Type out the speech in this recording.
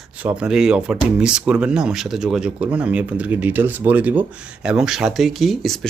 So আপনারা এই অফারটি মিস করবেন না, আমার সাথে যোগাযোগ করবেন, আমি আপনাদেরকে ডিটেলস বলে দিব এবং সাথে কি।